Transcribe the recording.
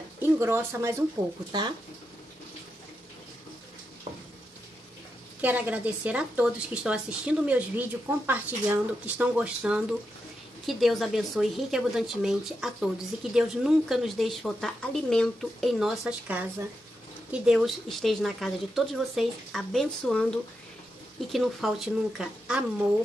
Engrossa mais um pouco, tá? Quero agradecer a todos que estão assistindo meus vídeos, compartilhando, que estão gostando. Que Deus abençoe rica e abundantemente a todos. E que Deus nunca nos deixe faltar alimento em nossas casas. Que Deus esteja na casa de todos vocês, abençoando. E que não falte nunca amor.